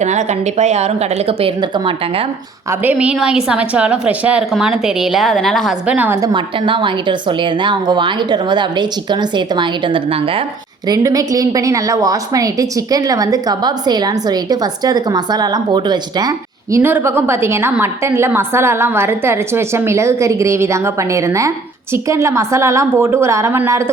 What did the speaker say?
அதனால் கண்டிப்பாக யாரும் கடலுக்கு போயிருந்திருக்க மாட்டாங்க. அப்படியே மீன் வாங்கி சமைச்சாலும் ஃப்ரெஷ்ஷாக இருக்குமான்னு தெரியல. அதனால் ஹஸ்பண்ட் நான் வந்து மட்டன் தான் வாங்கிட்டு வர சொல்லியிருந்தேன். அவங்க வாங்கிட்டு வரும்போது அப்படியே சிக்கனும் சேர்த்து வாங்கிட்டு வந்திருந்தாங்க. ரெண்டுமே க்ளீன் பண்ணி நல்லா வாஷ் பண்ணிவிட்டு சிக்கனில் வந்து கபாப் செய்யலான்னு சொல்லிட்டு ஃபஸ்ட்டு அதுக்கு மசாலாலாம் போட்டு வச்சுட்டேன். இன்னொரு பக்கம் பார்த்தீங்கன்னா மட்டனில் மசாலாலாம் வறுத்து அரைச்சி வச்ச மிளகு கறி கிரேவி தாங்க பண்ணியிருந்தேன். சிக்கனில் மசாலாலாம் போட்டு ஒரு அரை மணி நேரத்துக்கு.